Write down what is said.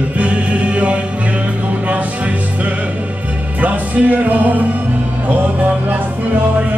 El día en que tú naciste, nacieron todas las flores.